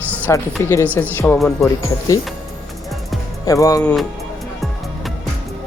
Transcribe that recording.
Certificate SSC সমমান পরীক্ষার্থী এবং।